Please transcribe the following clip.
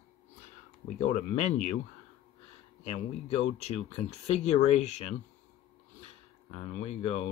We go to menu, and we go to configuration, and we go